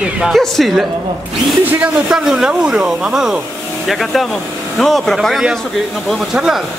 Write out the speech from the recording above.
¿Qué haces? Estoy llegando tarde a un laburo, mamado. Y acá estamos. No, pero apagame eso que no podemos charlar.